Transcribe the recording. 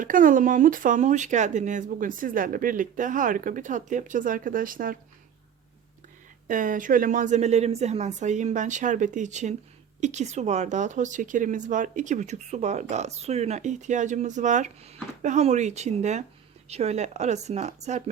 Kanalıma, mutfağıma hoş geldiniz. Bugün sizlerle birlikte harika bir tatlı yapacağız arkadaşlar. Şöyle malzemelerimizi hemen sayayım ben. Şerbeti için 2 su bardağı toz şekerimiz var. 2,5 su bardağı suyuna ihtiyacımız var. Ve hamuru için de şöyle arasına serpmek.